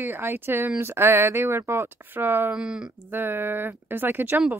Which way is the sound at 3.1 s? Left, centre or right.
Right.